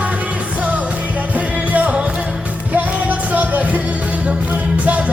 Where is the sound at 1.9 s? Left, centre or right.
Right.